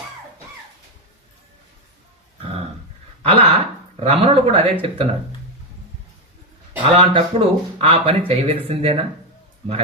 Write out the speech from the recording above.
అలా రమణులు కూడా అదే చెప్తున్నారు. అలాంటప్పుడు ఆ పని చేయవలసిందేనా?